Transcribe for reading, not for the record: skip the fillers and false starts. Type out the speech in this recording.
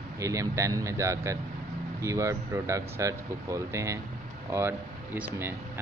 Helium 10 में जाकर keyword product search को खोलते हैं और इसमें।